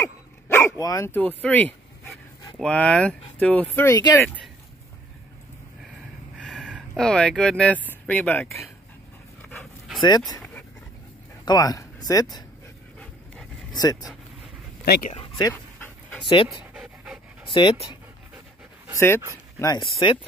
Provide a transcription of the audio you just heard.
1, 2, 3. 1, 2, 3. Get it. Oh my goodness. Bring it back. Sit. Come on. Sit. Sit. Thank you. Sit. Sit. Sit. Sit. Nice. Sit.